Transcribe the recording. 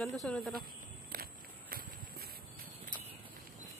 Sunod.